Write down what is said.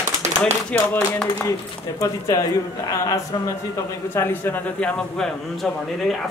मैले चाहिँ अब यहाँनिर कति यो आश्रममा चाहिँ तपाईँको 40 जना जति आमा बुवा हुनुहुन्छ भनेर।